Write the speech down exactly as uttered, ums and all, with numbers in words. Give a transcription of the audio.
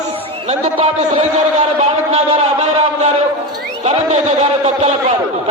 నందిపాటి శ్రీధర్ గారు, భారత్ గారు, అభయరామ్ గారు, తరుణ్ తేజ గారు, తక్కలపాడు.